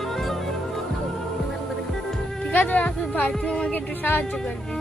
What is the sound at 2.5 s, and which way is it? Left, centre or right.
Speech, left.